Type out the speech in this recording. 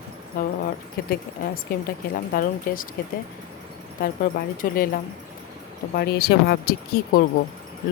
তারপর খেতে আইসক্রিমটা খেলাম, দারুণ টেস্ট খেতে। তারপর বাড়ি চলে এলাম। তো বাড়ি এসে ভাবছি কী করব।